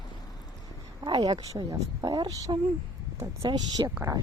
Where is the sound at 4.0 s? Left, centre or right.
Right.